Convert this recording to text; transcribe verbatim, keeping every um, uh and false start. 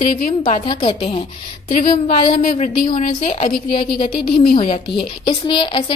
त्रिविम बाधा कहते हैं। त्रिविम बाधा में वृद्धि होने से अभिक्रिया की गति धीमी हो जाती है, इसलिए।